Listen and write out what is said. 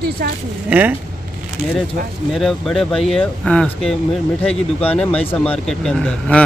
हैं? मेरे बड़े भाई है, हाँ। उसके मिठाई की दुकान है महिसा मार्केट के अंदर। हाँ।